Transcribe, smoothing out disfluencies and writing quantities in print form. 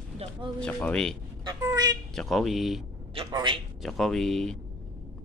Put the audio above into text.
Jokowi. Jokowi. Jokowi. Jokowi.